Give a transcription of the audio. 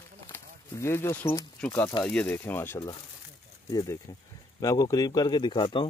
ये जो सूख चुका था, ये देखें माशाल्लाह, ये देखें, मैं आपको करीब करके दिखाता हूँ।